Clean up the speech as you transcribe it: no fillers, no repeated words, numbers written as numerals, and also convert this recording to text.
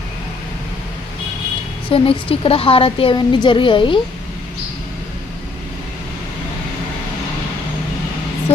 So next ఇక్కడ హారతి అవన్నీ జరిగాయి. సో